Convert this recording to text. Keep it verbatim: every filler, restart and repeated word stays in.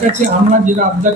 কাছে আমরা যেটা আবদার।